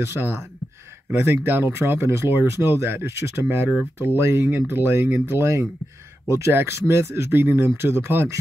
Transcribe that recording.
This on. And I think Donald Trump and his lawyers know that. It's just a matter of delaying and delaying and delaying. Well, Jack Smith is beating him to the punch.